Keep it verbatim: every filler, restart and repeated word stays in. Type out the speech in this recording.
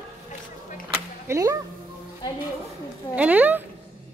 Elle est là. Elle est où? Elle est là.